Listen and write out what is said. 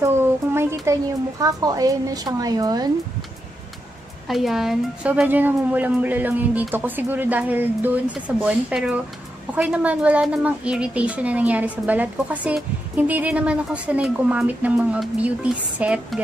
So, kung makikita niyo yung mukha ko, ayan na siya ngayon. Ayan. So, medyo namumula-mula lang yung dito ko. Siguro dahil doon sa sabon. Pero, okay naman. Wala namang irritation na nangyari sa balat ko. Kasi, hindi din naman ako sanay gumamit ng mga beauty set.